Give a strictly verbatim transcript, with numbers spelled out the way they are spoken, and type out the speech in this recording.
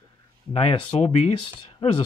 Naya Soul Beast. There's a